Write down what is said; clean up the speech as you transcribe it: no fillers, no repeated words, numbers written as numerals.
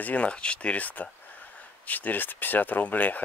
Магазинах 400-450 рублей.